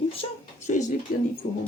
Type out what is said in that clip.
І все, і зліплений кругом.